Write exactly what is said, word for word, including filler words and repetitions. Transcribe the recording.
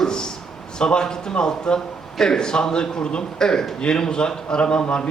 Sabah gittim altta. Evet. Sandığı kurdum. Evet. Yerim uzak, arabam var.